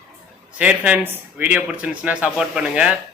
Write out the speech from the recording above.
சரி friends, video பிடிச்சிருந்துச்சுன்னா support பண்ணுங்கள்.